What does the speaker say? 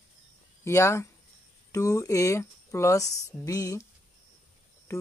या 2a plus b।